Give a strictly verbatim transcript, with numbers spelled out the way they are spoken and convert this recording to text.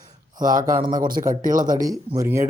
അത് ആ കാണുന്ന കുറച്ച് കട്ടിയുള്ള തടി മുരിങ്ങയുടെ.